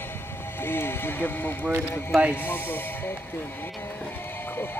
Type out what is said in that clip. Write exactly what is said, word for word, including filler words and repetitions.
Please, give him a word of advice. Motherfucking.